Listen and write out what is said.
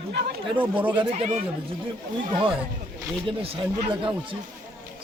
কেন বড় গাড়ি কেন যাবে? যদি উইক হয়, এখানে সাইনবোর্ড লেখা উচিত।